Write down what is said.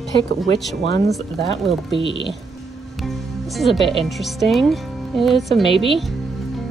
Pick which ones that will be. This is a bit interesting. It's a maybe.